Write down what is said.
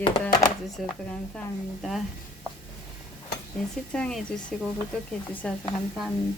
따라주셔서 감사합니다. 네, 시청해주시고 구독해주셔서 감사합니다.